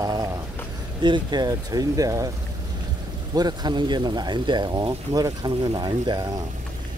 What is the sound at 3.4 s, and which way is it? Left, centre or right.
Speech, centre.